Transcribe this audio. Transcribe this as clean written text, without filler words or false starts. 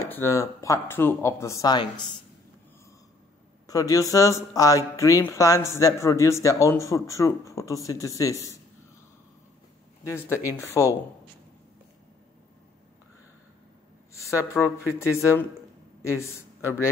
To the part 2 of the science. Producers are green plants that produce their own food through photosynthesis. This is the info. Saprophytism is a